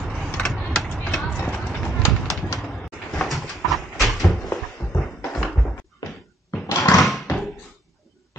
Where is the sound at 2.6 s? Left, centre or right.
Centre.